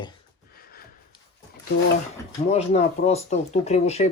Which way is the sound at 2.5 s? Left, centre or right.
Centre.